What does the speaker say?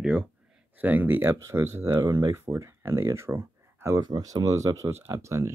Video saying the episodes that I would make for it and the intro. However, some of those episodes I plan to